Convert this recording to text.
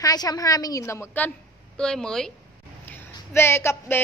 220.000 đồng một cân, tươi mới. Về cập bến.